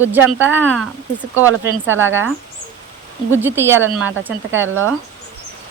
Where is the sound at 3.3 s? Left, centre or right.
Centre.